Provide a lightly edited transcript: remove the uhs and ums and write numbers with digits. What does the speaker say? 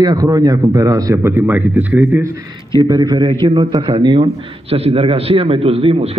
Χρόνια έχουν περάσει από τη μάχη της Κρήτης και η Περιφερειακή Ενότητα Χανίων, σε συνεργασία με τους Δήμους.